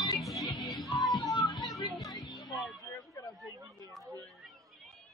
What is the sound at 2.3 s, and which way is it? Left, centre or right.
Music, centre.